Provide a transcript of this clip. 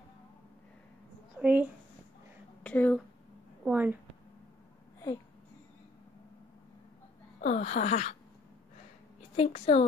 3, 2, 1. Hey. Oh, haha. You think so?